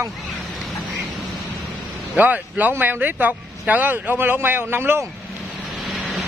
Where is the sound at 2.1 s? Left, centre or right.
Right.